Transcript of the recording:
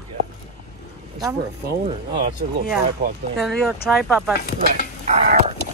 It's for a phone or oh, it's a little tripod thing. The little tripod, but.